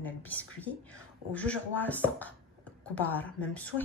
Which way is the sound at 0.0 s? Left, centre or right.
Centre.